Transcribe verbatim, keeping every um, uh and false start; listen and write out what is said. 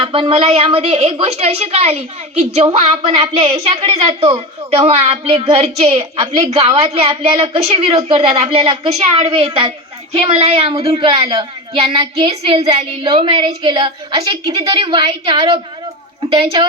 पण मला यामध्ये एक गोष्ट अशी कळाली की जेव्हा आपण आपल्या यशाकडे जातो तेव्हा आपले घरचे, आपले गावातले आपल्याला कसे विरोध करतात, आपल्याला कसे आडवे येतात, हे मला यामधून कळालं. यांना केस फेल झाली, लव्ह मॅरेज केलं, असे कितीतरी वाईट आरोप त्यांच्यावर.